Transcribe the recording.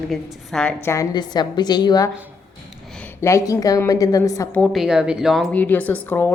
Channel sub ചെയ്യുക, ലൈക്കും കമൻറ്റും തന്ന് സപ്പോർട്ട് ചെയ്യുക. Long videos scroll.